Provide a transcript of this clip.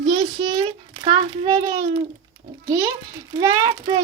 Yeşil, kahverengi ve böyle.